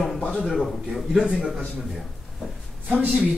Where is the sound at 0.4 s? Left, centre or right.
Centre.